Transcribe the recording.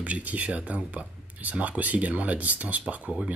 L'objectif est atteint ou pas. Et ça marque aussi également la distance parcourue.